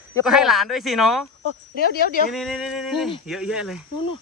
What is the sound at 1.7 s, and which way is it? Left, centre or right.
Speech, left.